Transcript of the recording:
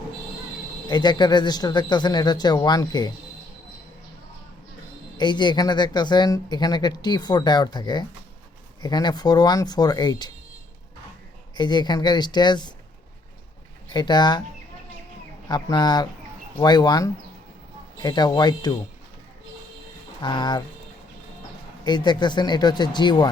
এই যে একটা রেজিস্টার দেখতেছেন, এটা হচ্ছে 1K। এই যে এখানে দেখতেছেন, এখানে একটা T4 diode থাকে, এখানে 4148। এই যে এখানকার স্টেজ, এটা আপনার Y1, এটা Y2, আর এই দেখতেছেন এটা হচ্ছে G1।